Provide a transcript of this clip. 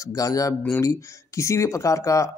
गांजा, बीड़ी, किसी भी प्रकार का।